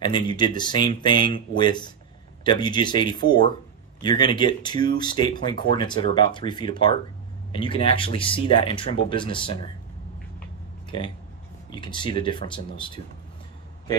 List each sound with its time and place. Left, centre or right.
0.0 s speech: centre
11.7 s speech: centre